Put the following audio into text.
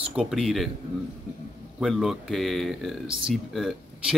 Scoprire quello che c'è.